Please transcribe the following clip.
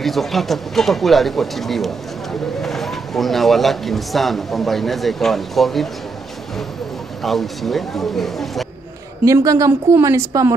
Zilizopata kutoka kule alikotibiwa, kuna walakini sana kwamba inaweza ikawa ni COVID au isiwe nyingine. Ni mganga mkuu manispaa.